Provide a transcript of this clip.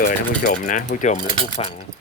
ท่านผู้ชมนะ ผู้ชมและผู้ฟัง